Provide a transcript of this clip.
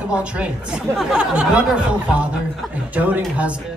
Of all trades, a wonderful father, a doting husband.